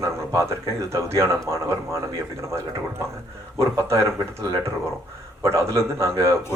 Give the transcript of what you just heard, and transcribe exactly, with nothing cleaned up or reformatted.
நான் உங்களை பார்த்துருக்கேன், இது தகுதியான மாணவர், மாணவி அப்படிங்கிற மாதிரி லெட்டர் கொடுப்பாங்க. ஒரு பத்தாயிரம் கிட்டத்தட்ட லெட்டர் வரும். பட் அதுலேருந்து நாங்கள்.